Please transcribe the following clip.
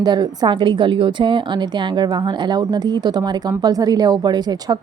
અંદર સાંકડી ગલીઓ છે અને ત્યાં આગળ વાહન એલાઉડ નથી, તો તમારે કમ્પલસરી લેવો પડે છે. છ.